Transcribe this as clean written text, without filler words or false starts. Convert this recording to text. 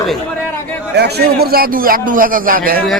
100-র উপর যা 1-2 হাজার যা দেয়।